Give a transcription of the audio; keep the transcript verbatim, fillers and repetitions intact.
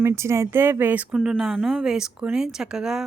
మిర్చిని అయితే వేసుకుంటున్నాను. వేసుకొని చక్కగా.